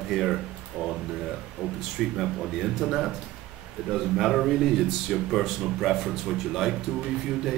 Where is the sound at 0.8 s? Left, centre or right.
Right.